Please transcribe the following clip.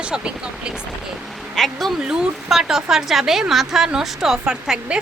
Shopping complex থেকে। একদম লুটপাট অফার যাবে, মাথা নষ্ট অফার থাকবে।